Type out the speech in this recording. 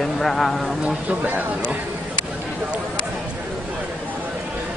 Sembra molto bello.